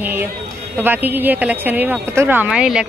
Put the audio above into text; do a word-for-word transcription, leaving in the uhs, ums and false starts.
है ये। तो बाकी की ये कलेक्शन भी मैं आपको तो रामायण।